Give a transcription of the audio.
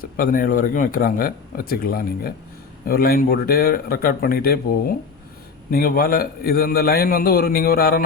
17 வரைக்கும் வைக்கிறாங்க, வச்சுக்கலாம். நீங்கள் ஒரு லைன் போட்டுகிட்டே ரெக்கார்ட் பண்ணிக்கிட்டே போகும். நீங்கள் இது இந்த லைன் வந்து ஒரு நீங்கள் ஒரு அரை.